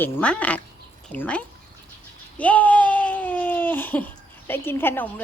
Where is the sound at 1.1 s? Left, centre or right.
Centre.